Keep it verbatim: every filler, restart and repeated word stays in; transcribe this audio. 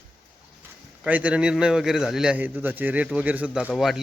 काहीतरी निर्णय वगैरे झालेले आहे. दुधाचे रेट वगैरे सुद्धा आता वाढले.